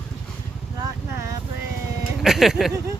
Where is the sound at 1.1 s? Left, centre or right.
Right.